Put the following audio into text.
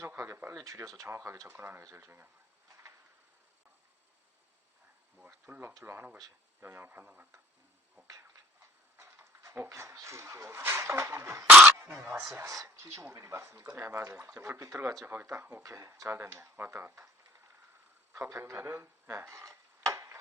신속하게 빨리 줄여서 정확하게 접근하는 게 제일 중요한 거예요. 뭐가 툴렁툴렁 하는 것이 영향을 받는 것 같다. 오케이, 오케이. 오케이. 네, 왔어요, 왔어요. 75mm 맞습니까? 예, 맞아요. 이제 불빛 들어갔죠. 거기 딱. 오케이. 잘 됐네. 왔다 갔다. 퍼펙트. 그러면은 예.